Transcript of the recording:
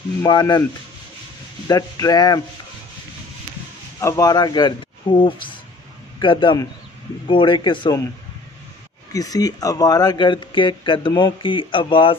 Manand. The tramp, आवारागर्द। Hoofs, कदम, घोड़े के सुम। किसी आवारागर्द के कदमों की आवाज़।